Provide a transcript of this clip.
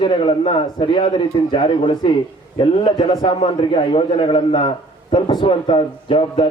ಯೋಜನೆಗಳನ್ನ ಸರಿಯಾದ ರೀತಿಯಿಂದ ಜಾರಿಗೊಳಿಸಿ ಎಲ್ಲ ಜನಸಾಮಾನ್ಯರಿಗೆ ಆ ಯೋಜನೆಗಳನ್ನ ತಲುಪಿಸುವಂತ ಜವಾಬ್ದಾರಿ.